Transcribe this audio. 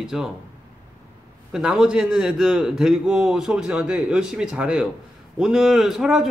그 나머지 있는 애들 데리고 수업을 진행하는데 열심히 잘해요. 오늘 설화준.